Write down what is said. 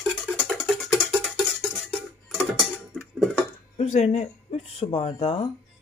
Üzerine 3 su bardağı